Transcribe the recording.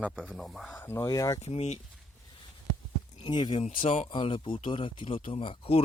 Na pewno ma. No jak mi... Nie wiem co, ale 1,5 kilo to ma.